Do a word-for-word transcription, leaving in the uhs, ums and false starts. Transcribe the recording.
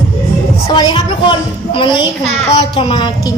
สวัสดีครับทุกคน วันนี้ผมก็จะมากิน